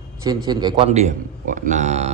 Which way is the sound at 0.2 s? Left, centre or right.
Centre.